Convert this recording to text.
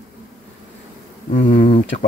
Chắc.